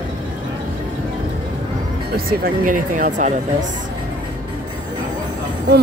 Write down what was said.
Let's see if I can get anything else out of this. Oh.